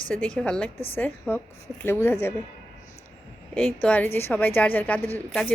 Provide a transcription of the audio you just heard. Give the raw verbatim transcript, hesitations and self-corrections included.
দেখে ভালো লাগতেছে, হোক ফুটলে বোঝা যাবে। এই তো, আর এই যে সবাই যার যার কাজের কাজে।